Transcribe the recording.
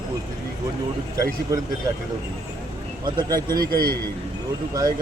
पोहोचली, ती निवडणूक 40पर्यंत कधी गाठली नव्हती. मग आता काय त्यांनी काही निवडणूक आहे का?